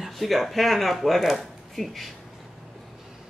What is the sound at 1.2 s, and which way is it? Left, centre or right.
Speech, centre.